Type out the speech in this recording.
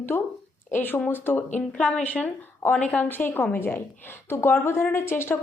এই সমস্ত ইনফ্লামেশন অনেকাংশেই কমে যায়। তো গর্ভধারণের চেষ্টা।